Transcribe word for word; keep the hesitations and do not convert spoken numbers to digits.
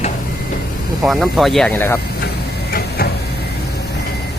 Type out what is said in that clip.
หอนน้ำทอแยกนี่แหละครับ